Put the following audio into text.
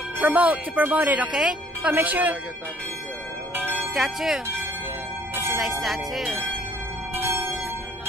Promote it, okay? But make sure. Tattoo. Yeah. That's a nice tattoo.